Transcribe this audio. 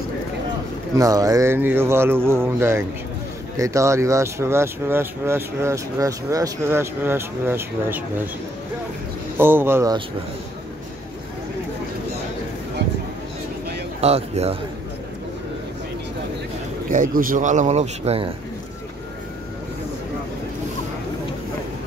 Nou, hij weet in ieder geval hoe ik over hem denk. Kijk daar, die wespen, wespen, wespen, wespen, wespen, wespen, wespen, wespen, wespen, wespen, wespen, wespen. Overal wespen. Ach ja. Kijk hoe ze er allemaal op springen.